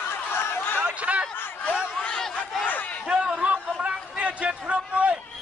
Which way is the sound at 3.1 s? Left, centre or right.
Right.